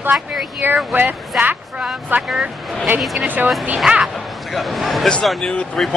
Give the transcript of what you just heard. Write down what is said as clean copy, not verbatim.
BlackBerry here with Zach from Slackr, and he's going to show us the app. This is our new 3.